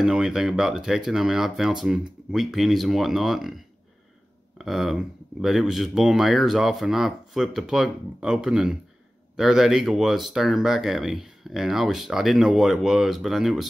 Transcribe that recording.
Know anything about detecting. I mean, I found some wheat pennies and whatnot, but it was just blowing my ears off, and I flipped the plug open, and there that eagle was staring back at me. And I didn't know what it was, but I knew it was